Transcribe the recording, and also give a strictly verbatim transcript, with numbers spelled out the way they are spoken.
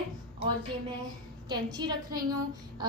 और ये मैं कैंची रख रही हूँ।